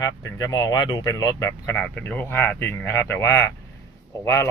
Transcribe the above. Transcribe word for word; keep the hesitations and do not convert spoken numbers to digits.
ครับ ถึงจะมองว่าดูเป็นรถแบบขนาดเป็นอีโคคาร์จริงนะครับ แต่ว่า ผมว่า